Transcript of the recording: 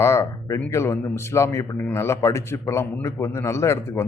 பெண்கள் வந்து இஸ்லாமிய பெண்கள் நல்லா படித்து இப்போல்லாம் முன்னுக்கு வந்து நல்ல இடத்துக்கு.